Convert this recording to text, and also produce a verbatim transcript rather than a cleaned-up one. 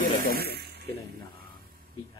Cái này là.